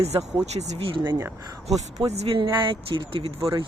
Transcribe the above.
Захоче звільнення. Господь звільняє тільки від ворогів.